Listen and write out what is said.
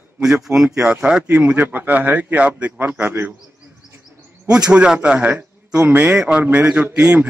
मुझे फोन किया था कि मुझे पता है कि आप देखभाल कर रहे हो, कुछ हो जाता है तो मैं और मेरे जो टीम।